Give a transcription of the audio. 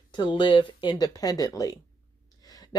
to live independently.